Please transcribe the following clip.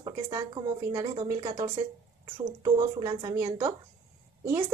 Porque está como finales de 2014 tuvo su lanzamiento. Y este